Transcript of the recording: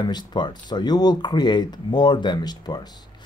Damaged parts. So you will create more damaged parts.